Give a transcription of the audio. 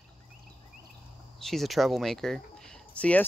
She's a troublemaker. So yes,